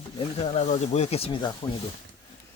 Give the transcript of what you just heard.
냄새가 나서 어제 모였겠습니다. 콩이도.